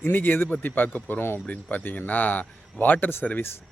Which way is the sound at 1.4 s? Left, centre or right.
Left.